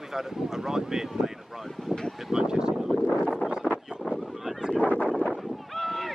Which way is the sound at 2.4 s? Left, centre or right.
Right.